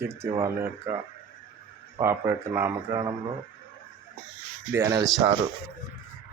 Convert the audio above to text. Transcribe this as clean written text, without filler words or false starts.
కీర్తి వాళ్ళ యొక్క పాప యొక్క నామకరణంలో డానియల్ సారు.